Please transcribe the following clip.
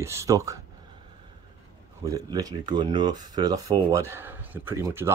You're stuck with it literally going no further forward than pretty much that.